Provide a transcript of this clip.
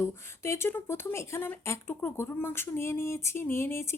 তো এর জন্য প্রথমে এখানে আমি এক টুকরো গরুর মাংস নিয়ে নিয়েছি।